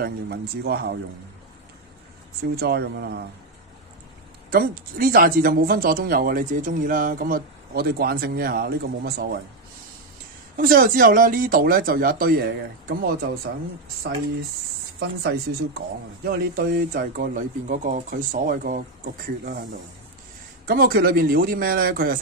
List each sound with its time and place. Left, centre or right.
0.0 s speech: right
2.5 s speech: right
4.5 s speech: right
10.5 s speech: right
16.3 s speech: right